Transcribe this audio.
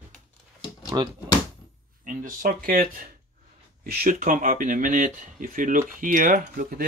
Put it in the socket. It should come up in a minute. If you look here, look at